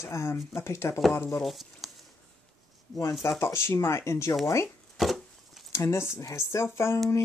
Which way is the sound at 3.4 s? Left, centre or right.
Left.